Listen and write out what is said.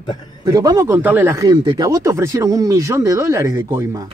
Pero vamos a contarle a la gente que a vos te ofrecieron $1 millón de coima.